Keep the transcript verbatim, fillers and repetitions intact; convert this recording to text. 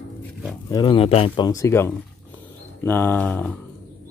Oh, meron na tayong pangsigang na.